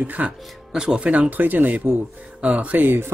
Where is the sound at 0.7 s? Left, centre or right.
Centre.